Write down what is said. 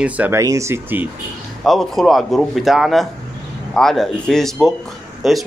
70 60، أو ادخلوا على الجروب بتاعنا على الفيسبوك اسمه.